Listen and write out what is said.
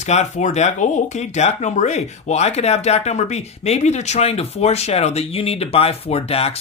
Got 4 DAC. Oh, okay, DAC number A. Well, I could have DAC number B. Maybe they're trying to foreshadow that you need to buy 4 DACs.